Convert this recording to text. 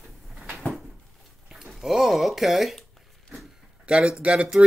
Oh, okay. Got a 3.